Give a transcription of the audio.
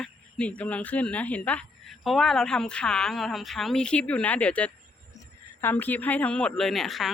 นี่กำลังขึ้นนะ เห็นปะเพราะว่าเราทำค้างเราทำค้างมีคลิปอยู่นะ เดี๋ยวจะ ทำคลิปให้ทั้งหมดเลยเนี่ยค้าง